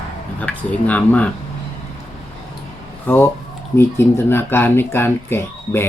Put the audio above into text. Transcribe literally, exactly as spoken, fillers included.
นะครับ สวยงามมาก เขามีจินตนาการในการแกะแบบ